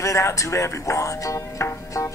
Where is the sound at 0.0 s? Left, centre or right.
Left.